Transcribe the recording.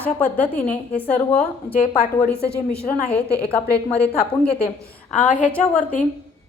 अशा पद्धतीने हे सर्व जे पाटवडीचं जे मिश्रण आहे ते एका प्लेटमध्ये थापून घेते. ह्याच्यावरती.